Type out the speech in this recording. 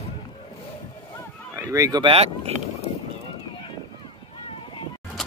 All right, you ready to go back?